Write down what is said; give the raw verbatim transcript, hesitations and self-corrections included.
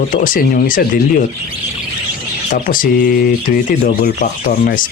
Tutuusin, yung isa dilute. Tapos si Tweety double factor na.